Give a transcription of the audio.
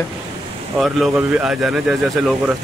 और लोग अभी भी आ जाने जैसे जैसे लोगों को।